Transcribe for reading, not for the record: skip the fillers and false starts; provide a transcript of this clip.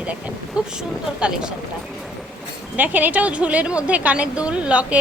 দেখেন খুব সুন্দর কালেকশনটা। দেখেন এটাও ঝুলের মধ্যে কানের দুল, লকেট।